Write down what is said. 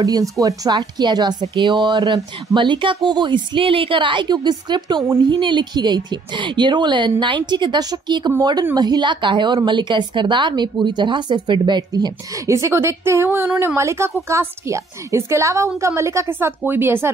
Audience को attract किया जा सके और मल्लिका को वो इसलिए लेकर आए क्योंकि स्क्रिप्ट उन्हीं ने लिखी गई थी। ये रोल 90 के दशक की एक मॉडर्न महिला का है और मल्लिका इस किरदार में पूरी तरह से फिट बैठती हैं। इसी को देखते हुए उन्होंने मल्लिका को कास्ट किया। इसके अलावा उनका मल्लिका के साथ कोई भी ऐसा